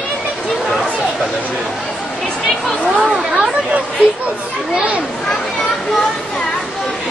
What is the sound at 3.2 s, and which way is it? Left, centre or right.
Chatter, centre.